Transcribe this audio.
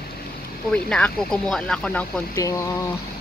Uwi na ako, kumuha na ako ng konting.